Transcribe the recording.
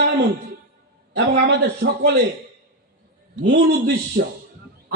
প্রধানমন্ত্রী এবং আমাদের সকলে মূল উদ্দেশ্য।